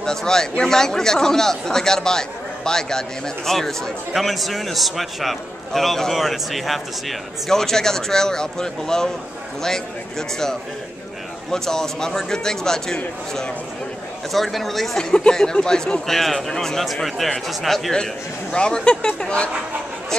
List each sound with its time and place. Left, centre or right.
0.0 s speech: centre
11.5 s speech: centre
15.0 s speech: centre
17.9 s speech: centre